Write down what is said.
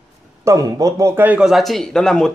Tổng một bộ cây có giá trị đó là.